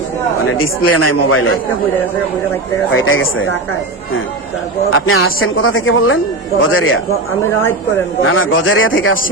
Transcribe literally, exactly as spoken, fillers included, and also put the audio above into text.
মানে ডিসপ্লে নাই মোবাইলে। একটা বইটা গেছে, বইটা বাইকটা গেছে। ফাইটা গেছে। ঢাকায়। হ্যাঁ। তারপর আপনি আসছেন কোথা থেকে বললেন? গজারিয়া? আমি রাইট করেন। না না, গজারিয়া থেকে আসছেন।